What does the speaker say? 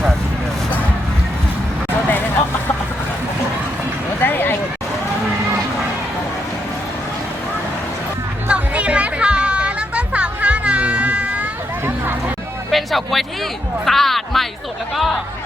ขนมจีนเลยค่ะเริ่มต้น35นะ เป็นเฉาก๊วยที่สะอาดใหม่สุดแล้วก็